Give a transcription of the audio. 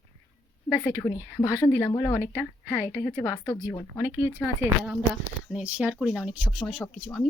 ব্যাস, এটুকুনি ভাষণ দিলাম বলো অনেকটা। হ্যাঁ, এটাই হচ্ছে বাস্তব জীবন। অনেক কিছু আছে যারা আমরা মানে শেয়ার করি না অনেক সবসময় সব কিছু। আমি।